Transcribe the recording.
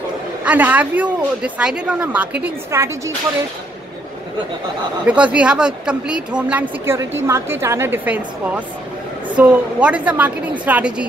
And have you decided on a marketing strategy for it? Because we have a complete homeland security market and a defense force. So what is the marketing strategy?